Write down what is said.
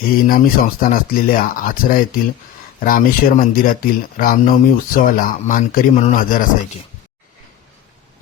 हे इनामी संस्थान असलेल्या आचरा येथील रामेश्वर मंदिरातील रामनवमी उत्सवाला मानकरी म्हणून हजर असायचे.